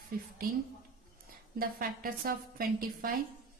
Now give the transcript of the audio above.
15. The factors of 25.